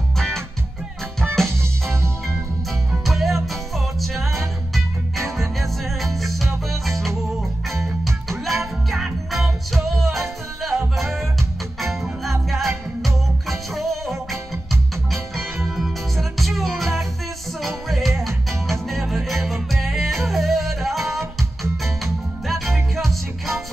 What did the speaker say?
Wealth and fortune is the essence of her soul. Well, I've got no choice to love her. Well, I've got no control. Said a jewel like this so rare has never ever been heard of. That's because she comes.